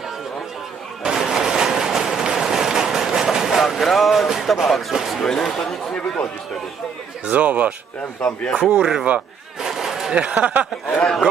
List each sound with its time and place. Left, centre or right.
1.0 s a sound: centre
4.3 s speech: centre
7.2 s speech: right
8.2 s speech: centre
8.5 s speech: centre
9.6 s a sound: centre
10.1 s speech: right